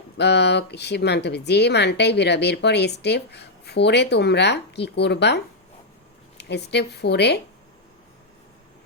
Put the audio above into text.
সে মানতে হবে, যে মানটাই বেরোবে। এরপর স্টেপ ফোরে তোমরা কি করবা? স্টেপ ফোরে।